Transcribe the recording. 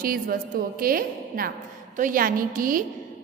चीज़ वस्तुओं के नाम। तो यानी कि।